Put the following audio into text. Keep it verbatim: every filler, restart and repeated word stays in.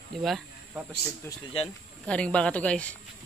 Di ba? Patos dito dyan. Karing baka to, guys.